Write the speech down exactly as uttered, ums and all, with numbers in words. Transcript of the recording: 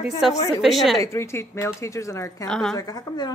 Be self-sufficient. We have like three te- male teachers in our campus. Uh-huh. Like, how come they don't?